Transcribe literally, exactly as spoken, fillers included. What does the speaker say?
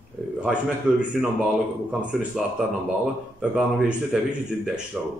Hakimiyyət bölgüsü ilə bağlı, bu konstitusion islahatlarla bağlı və qanunvericilikdə təbii ki, ciddi dəyişikliklər oldu.